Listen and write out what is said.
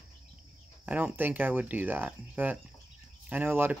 I don't think I would do that, but I know a lot of